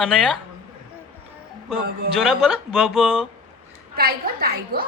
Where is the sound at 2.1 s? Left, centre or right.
Centre.